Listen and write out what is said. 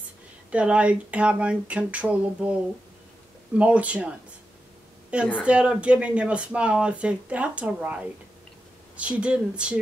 That I have uncontrollable motions. Instead of giving him a smile, I say, that's all right. She didn't. She